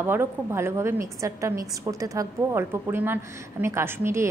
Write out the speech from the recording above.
আবারও খুব ভালোভাবে মিক্সচারটা মিক্স করতে থাকবো। অল্প পরিমাণ আমি কাশ্মীরি।